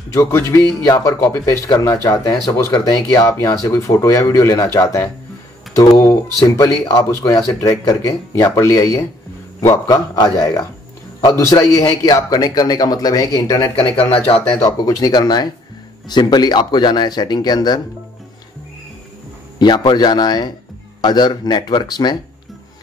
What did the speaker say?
जो कुछ भी यहाँ पर कॉपी पेस्ट करना चाहते हैं, सपोज करते हैं कि आप यहाँ से कोई फोटो या वीडियो लेना चाहते हैं, तो सिंपली आप उसको यहाँ से ड्रैग करके यहाँ पर ले आइए, वो आपका आ जाएगा। और दूसरा ये है कि आप कनेक्ट करने का मतलब है कि इंटरनेट कनेक्ट करना चाहते हैं तो आपको कुछ नहीं करना है, सिंपली आपको जाना है सेटिंग के अंदर, यहाँ पर जाना है अदर नेटवर्क्स में।